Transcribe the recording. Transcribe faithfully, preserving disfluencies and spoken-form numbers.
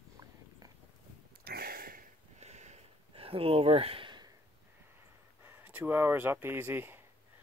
A little over two hours up easy.